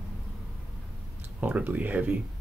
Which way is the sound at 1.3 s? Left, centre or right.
Right.